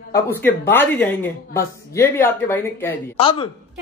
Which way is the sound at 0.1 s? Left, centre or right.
Centre.